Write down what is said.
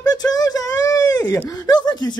Tuesday! Your Frankie.